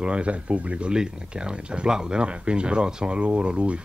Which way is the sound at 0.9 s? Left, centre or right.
Right.